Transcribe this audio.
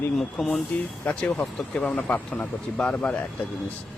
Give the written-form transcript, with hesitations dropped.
মুখ্যমন্ত্রীর কাছেও হস্তক্ষেপ আমরা প্রার্থনা করছি বারবার একটা জিনিস।